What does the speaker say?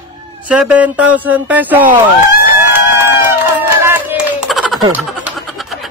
7,000 pesos.